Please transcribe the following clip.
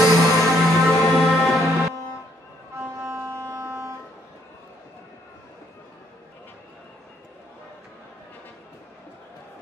(no speech)